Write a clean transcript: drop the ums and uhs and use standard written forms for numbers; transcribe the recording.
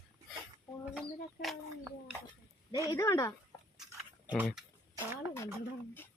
ഇത് കണ്ടോ? ഉം.